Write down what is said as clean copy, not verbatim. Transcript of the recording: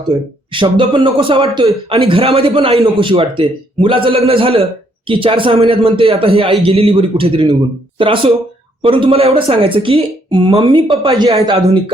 शब्द पण नकोसा वाटतोय आणि घरामध्ये पण आई नकोशी वाटते. मुलाचं लग्न झालं की 4-6 महिन्यात म्हणते, आता हे आई गेलेली बरी कुठेतरी निघून. तर असो, परंतु मला एवढं सांगायचं की मम्मी पप्पा जे आहेत आधुनिक.